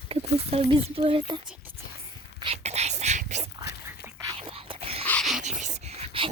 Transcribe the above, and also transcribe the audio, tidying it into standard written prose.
Arkadaşlar biz bu arada çekeceğiz. Arkadaşlar biz ormanda kaybolduk. Anne biz.